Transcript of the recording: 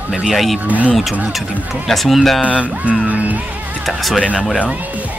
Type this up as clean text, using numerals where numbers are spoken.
Metí ahí mucho, mucho tiempo. La segunda, estaba súper enamorado.